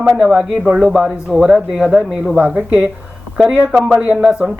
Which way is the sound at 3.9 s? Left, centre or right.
Centre.